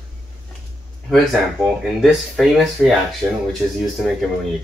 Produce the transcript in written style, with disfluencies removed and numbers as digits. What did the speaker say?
For example, in this famous reaction, which is used to make ammonia